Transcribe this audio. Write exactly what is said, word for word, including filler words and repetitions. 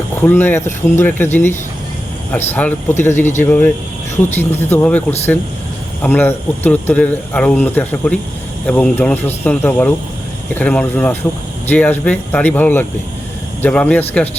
খুলনায় এত সুন্দর একটা জিনিস, আর স্যার প্রতিটা জিনিস যেভাবে সুচিন্তিতভাবে করছেন, আমরা উত্তরোত্তরের আরও উন্নতি আশা করি এবং জনসচেতনতা বাড়ুক, এখানে মানুষজন আসুক, যে আসবে তারই ভালো লাগবে। যেমন আমি আজকে আসছি।